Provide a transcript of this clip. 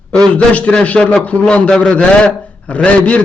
Özdeş dirençlerle kurulan devrede R1.